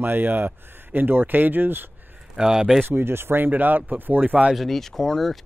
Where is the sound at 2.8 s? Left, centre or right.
Right.